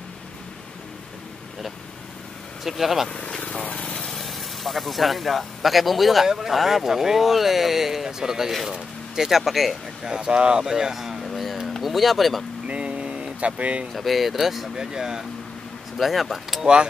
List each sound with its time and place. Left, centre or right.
2.6 s speech: centre
3.3 s vehicle: left
3.8 s lawn mower: centre
4.2 s speech: centre
9.4 s speech: centre
10.0 s speech: right
10.6 s speech: centre
11.2 s a sound: centre
11.8 s speech: centre
12.6 s vehicle: right
13.9 s speech: centre
14.8 s speech: centre
16.0 s speech: centre